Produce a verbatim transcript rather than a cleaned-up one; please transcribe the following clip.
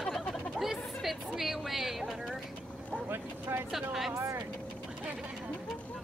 This fits me way better. What you tried so Sometimes. hard.